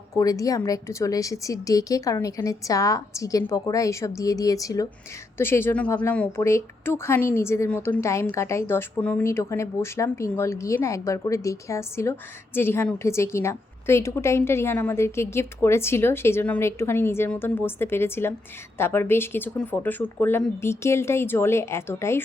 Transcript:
করে দিয়ে আমরা একটু চলে এসেছি ডেকে, কারণ এখানে চা, চিকেন পকোড়া এইসব দিয়ে দিয়েছিল। তো সেই জন্য ভাবলাম ওপরে একটুখানি নিজেদের মতন টাইম কাটাই। 10-15 মিনিট ওখানে বসলাম। পিঙ্গল গিয়ে না একবার করে দেখে আসছিল যে রিহান উঠেছে কি না। তো এইটুকু টাইমটা রিহান আমাদেরকে গিফট করেছিল, সেই জন্য আমরা একটুখানি নিজের মতন বসতে পেরেছিলাম। তারপর বেশ কিছুক্ষণ ফটোশ্যুট করলাম। বিকেলটাই জলে এতটাই।